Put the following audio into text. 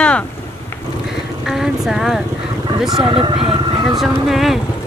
À giờ cứ xe được phê phải được trong nè.